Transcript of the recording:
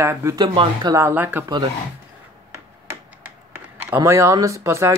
Bütün bankalar kapalı. Ama yalnız pazar.